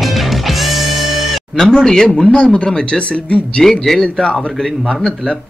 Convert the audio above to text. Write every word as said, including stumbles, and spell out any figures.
நம்மளுடைய முன்னாள் முதலமைச்சர் செல்வி ஜே ஜெயலலிதா அவர்களின் மரணத்துல